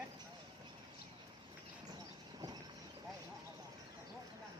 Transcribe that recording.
ได้เนาะ เอาล่ะ ขอโทษนะ